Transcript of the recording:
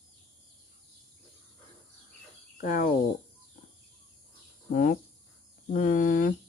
961